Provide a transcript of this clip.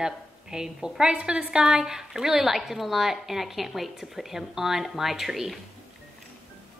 Up paying full price for this guy. I really liked him a lot, and I can't wait to put him on my tree.